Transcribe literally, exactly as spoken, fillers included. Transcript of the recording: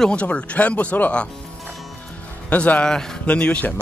红车粉全部收了啊！但是啊，能力有限嘛。